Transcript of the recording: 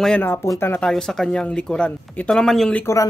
Ngayon, nakapunta na tayo sa kanyang likuran. Ito naman yung likuran.